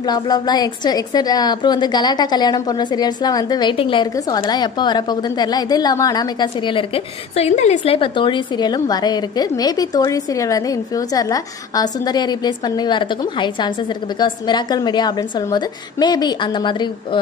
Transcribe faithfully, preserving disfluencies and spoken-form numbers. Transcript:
Blah blah blah extra extra அப்புறம் வந்து கலாட்டா கல்யாணம் போன்ற சீரியல்ஸ்லாம் வந்து வெயிட்டிங்கில் இருக்குது. ஸோ அதெல்லாம் எப்போ வரப்போகுதுன்னு தெரியல. இது இல்லாமல் அனாமிகா சீரியல் இருக்குது. ஸோ இந்த லிஸ்ட்டில் இப்போ தோழி சீரியலும் வர இருக்குது. மேபி தோழி சீரியல் வந்து இன் ஃபியூச்சரில் சுந்தரியை ரீப்ளேஸ் பண்ணி வரதுக்கும் ஹை சான்சஸ் இருக்குது. Because miracle media அப்படின்னு சொல்லும்போது மேபி அந்த மாதிரி.